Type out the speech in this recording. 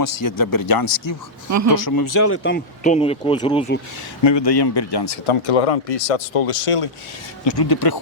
Є для бердянських. То, що ми взяли там тонну якогось грузу, ми віддаємо бердянським. Там кілограм 50-100 лишили. Тож люди приходять.